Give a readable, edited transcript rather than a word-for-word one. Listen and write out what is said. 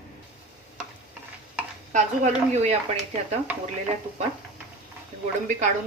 काजू घालून घेऊया आपण इथे आता उरलेल्या तुपात. गोडंबी काढून.